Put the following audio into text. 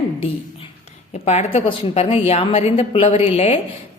D. இப்போ அடுத்த question பாருங்கள். யாமறிந்த புலவரிலே